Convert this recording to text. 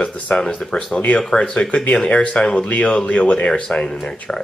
The Sun is the personal Leo card, so it could be an air sign with Leo, Leo with air sign in their chart.